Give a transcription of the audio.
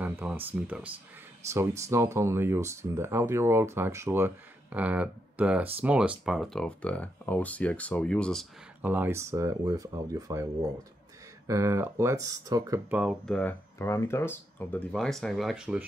And transmitters. So it's not only used in the audio world, actually the smallest part of the OCXO uses lies with audiophile world. Let's talk about the parameters of the device. I will actually